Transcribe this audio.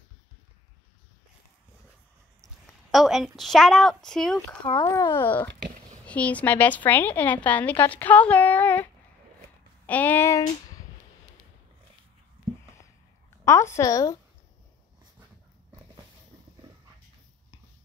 Oh, and shout out to Carl. She's my best friend, and I finally got to call her. And also,